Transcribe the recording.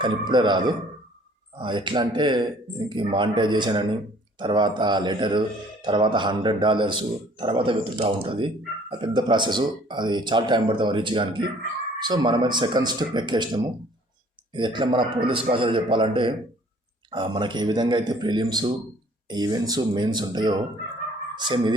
కానీ ఇప్పుడే రాదు. ఎట్లా అంటే దీనికి మానిటైజేషన్ అని, తర్వాత లెటరు, తర్వాత $100, తర్వాత విత్డ్రా ఉంటుంది. అది పెద్ద ప్రాసెస్, అది చాలా టైం పడుతుంది రీచ్ కానికి. సో మనమైతే సెకండ్ స్టెప్ ఎక్కేసినాము. ఇది ఎట్లా మన పోలీస్ భాషలో చెప్పాలంటే, మనకి ఏ విధంగా అయితే prelims, events, mains ఉంటాయో సేమ్ ఇది.